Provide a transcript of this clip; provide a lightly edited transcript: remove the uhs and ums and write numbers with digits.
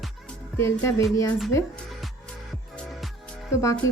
তেলটা বেরিয়ে আসবে। তো বাকি।